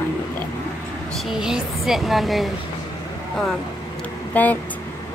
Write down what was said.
She's sitting under the vent.